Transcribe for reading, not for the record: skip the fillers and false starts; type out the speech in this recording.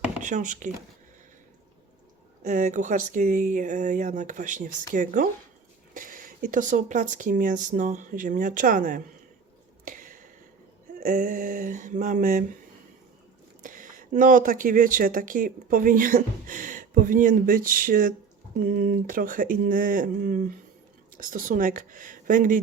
Książki kucharskiej Jana Kwaśniewskiego. I to są placki mięsno-ziemniaczane. Mamy, no taki wiecie, taki powinien być trochę inny stosunek węgli.